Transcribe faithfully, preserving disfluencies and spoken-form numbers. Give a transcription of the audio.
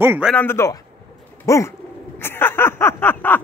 Boom, right on the door. Boom.